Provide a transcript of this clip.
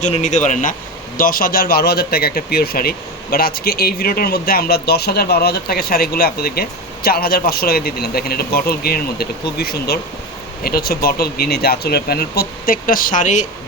জন্য নিতে পারেন না। 10,000 12,000 টাকা একটা পিওর শাড়ি। বাট আজকে এই ভিডিওটার মধ্যে আমরা 10,000 12,000 টাকার শাড়িগুলো আপনাদেরকে 4,500 টাকা দিয়ে দিলাম। দেখেন, এটা বটল গ্রিনের মধ্যে, এটা খুবই সুন্দর। এটা হচ্ছে বটল গ্রিন, এই যে আঁচলের প্যানেল, প্রত্যেকটা শাড়ি।